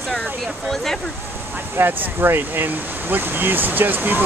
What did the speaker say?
Are beautiful as ever. That's great. And look, do you suggest people